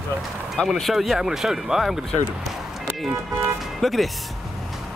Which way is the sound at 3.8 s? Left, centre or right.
Centre.